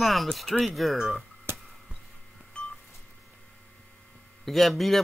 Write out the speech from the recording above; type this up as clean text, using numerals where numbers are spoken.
Mama, street girl. You got beat up.